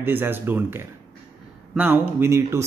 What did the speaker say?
This as don't care. Now we need to